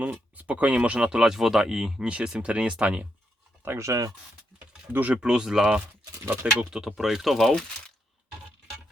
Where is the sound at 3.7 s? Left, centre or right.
Right.